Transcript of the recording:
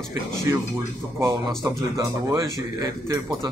Respectivo do qual nós estamos lidando hoje, ele teve importância.